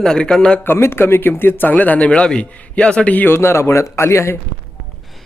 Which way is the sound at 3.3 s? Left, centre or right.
Left.